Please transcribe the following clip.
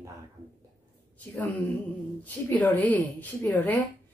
나아갑니다. 지금 11월에.